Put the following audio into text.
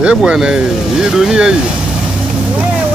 Eh bwana, hii dunia hii.